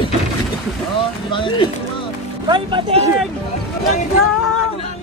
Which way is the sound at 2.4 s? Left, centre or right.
Centre.